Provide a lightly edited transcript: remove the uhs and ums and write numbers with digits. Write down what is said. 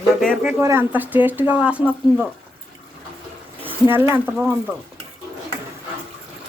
మా బీరకాయ కూర ఎంత టేస్ట్గా వాసన వస్తుందో, స్మెల్ ఎంత బాగుందో.